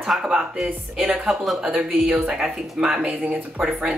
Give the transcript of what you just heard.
Talk about this in a couple of other videos. Like I think my amazing and supportive friend